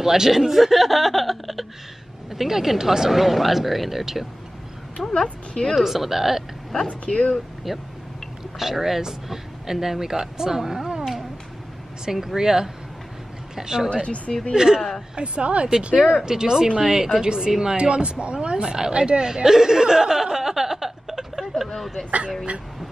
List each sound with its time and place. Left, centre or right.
0.0 s speech: centre
4.9 s a sound: left
5.5 s a woman's voice: left
5.8 s speech: centre
7.1 s speech: left
7.7 s speech: centre
12.0 s speech: centre
14.0 s speech: left
14.5 s speech: right
15.1 s speech: right
15.9 s speech: centre
17.7 s speech: right
19.2 s a sound: centre
21.7 s speech: centre